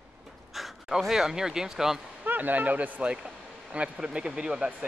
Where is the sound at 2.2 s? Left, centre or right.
Right.